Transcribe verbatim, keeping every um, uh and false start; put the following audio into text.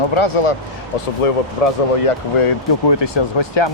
Вразила, особливо вразило, як ви спілкуєтеся з гостями.